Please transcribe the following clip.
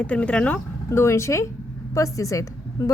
तर मित्रांनो, 235 आहेत.